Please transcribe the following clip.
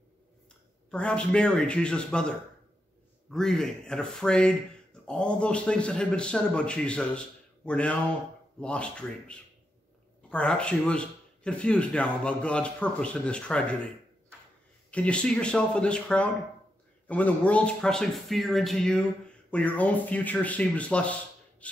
Perhaps Mary, Jesus' mother, grieving and afraid that all those things that had been said about Jesus were now lost dreams. Perhaps she was confused now about God's purpose in this tragedy. Can you see yourself in this crowd? And when the world's pressing fear into you, when your own future seems less